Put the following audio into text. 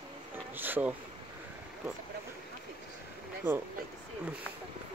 So.